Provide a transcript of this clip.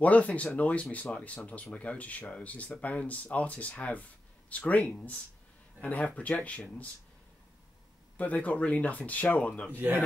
One of the things that annoys me slightly sometimes when I go to shows is that bands, artists have screens and they have projections, but they've got really nothing to show on them.